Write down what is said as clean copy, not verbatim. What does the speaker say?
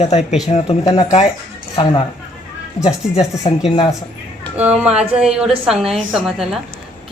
आता पेशंट, तुम्ही त्यांना काय सांगणार जास्तीत जास्त संख्येनं असं? माझं एवढंच सांगणं आहे समाजाला.